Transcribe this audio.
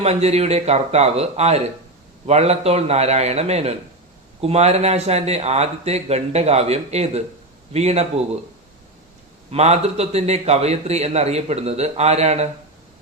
മഞ്ജരിയുടെ കർത്താവ് ആര്? വള്ളത്തോൾ നാരായണ മേനോൻ. കുമാരനാശാന്റെ ആദ്യത്തെ ഖണ്ഡകാവ്യം ഏത്? വീണപൂവ്. മാതൃത്വത്തിന്റെ കവയത്രി എന്നറിയപ്പെടുന്നത് ആരാണ്?